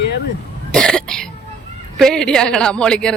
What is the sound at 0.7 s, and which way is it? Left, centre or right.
Cough, centre.